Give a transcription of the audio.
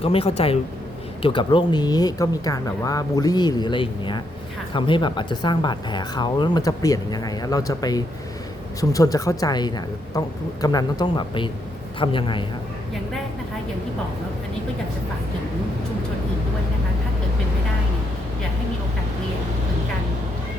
ก็ไม่เข้าใจเกี่ยวกับโรคนี้ก็มีการแบบว่าบูลลี่หรืออะไรอย่างเงี้ย ค่ะ ทำให้แบบอาจจะสร้างบาดแผลเขาแล้วมันจะเปลี่ยนยังไงฮะเราจะไปชุมชนจะเข้าใจเนี่ยต้องกำนันต้องแบบไปทำยังไงฮะ อย่างแรกนะคะ อย่างที่บอกแล้วอันนี้ก็อยากจะฝากถึงชุมชนอื่นด้วยนะคะ ถ้าเกิดเป็นไปได้เนี่ยอยากให้มีโอกาสเรียนเหมือนกัน